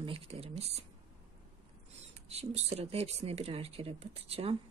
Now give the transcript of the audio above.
İlmeklerimiz. Şimdi bu sırada hepsine birer kere batacağım.